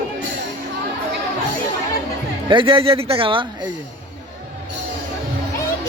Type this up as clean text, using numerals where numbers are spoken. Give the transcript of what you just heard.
এই যে, এই যে, এদিক তাকাবা, এই যে।